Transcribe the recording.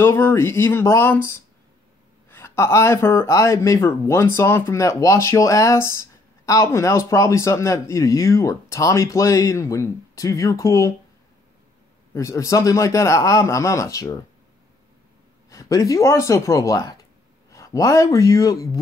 Silver, even bronze? I've maybe heard one song from that Wash Yo Ass album, and that was probably something that either you or Tommy played when two of you were cool, or something like that. I'm not sure. But if you are so pro-black, why were you